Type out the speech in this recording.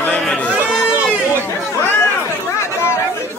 Limited.